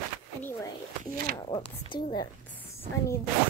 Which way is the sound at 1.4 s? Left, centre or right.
Centre.